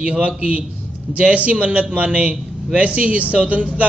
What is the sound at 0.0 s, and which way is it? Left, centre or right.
A man's voice, right.